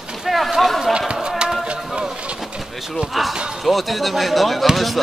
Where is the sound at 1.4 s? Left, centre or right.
Right.